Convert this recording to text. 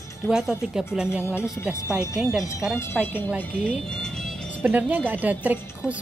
2 atau 3 bulan yang lalu sudah spiking dan sekarang spiking lagi. Sebenarnya nggak ada trik khusus.